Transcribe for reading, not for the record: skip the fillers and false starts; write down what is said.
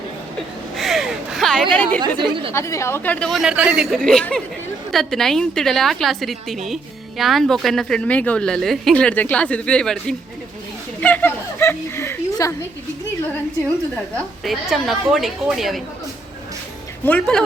ಅದೇ ಅವಕಾಡದ ಓನರ್ ತಲೆ ತಿರ್ಗುದ್ವಿ. ತತ್ತು ನೈನ್ತ್ ಆ ಕ್ಲಾಸ್ ಇರ್ತೀನಿ. ಯಾನ್ ಬೊಕ್ಕ ಎನ್ನ ಫ್ರೆಂಡ್ ಮೇಘ ಉಲ್ಲಲ್ ಇಂಗ್ಲಡ್ ಕ್ಲಾಸ್ ಇದು ಬಿದೈ ಬರ್ತೀನಿ. ಹೆಚ್ಚಮ್ನ ಕೋಣೆ ಕೋಣೆ ಅವೇ ಮುಲ್ಪಲ.